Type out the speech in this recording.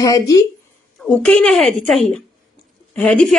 هادي وكاينه هادي حتى هي، هادي فيها.